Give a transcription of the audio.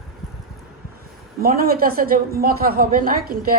মনে হইতাছে যে মথা হবে না, কিন্তু।